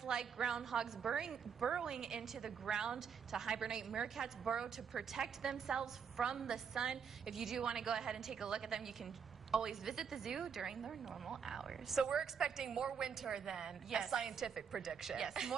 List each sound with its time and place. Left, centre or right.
0.0 s a woman's voice: right
8.8 s a woman's voice: centre
12.0 s a woman's voice: right